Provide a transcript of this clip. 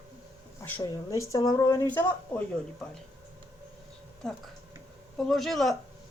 А що я листя лаврове не взяла? Ой, йолі палі. Так, положила.